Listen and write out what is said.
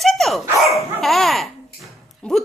তো? হ্যাঁ। ভূত।